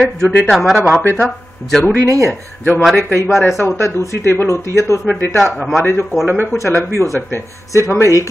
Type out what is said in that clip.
जो डेटा हमारा वहां पे था। जरूरी नहीं है, जब हमारे कई बार ऐसा होता है दूसरी टेबल होती है तो उसमें डेटा हमारे जो कॉलम है कुछ अलग भी हो सकते हैं, सिर्फ हमें एक।